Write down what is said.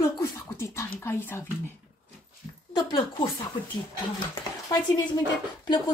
Plăcusa cu Titanic, aici vine. Dă plăcusa cu Titanic. Mai țineți minte plăcusa?